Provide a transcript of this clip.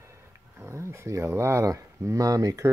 I see a lot of mommy